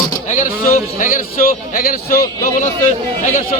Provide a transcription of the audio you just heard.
1100, 1100, 1100, double আছে 1100।